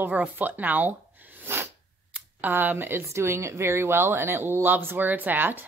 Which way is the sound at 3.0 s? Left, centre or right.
Right.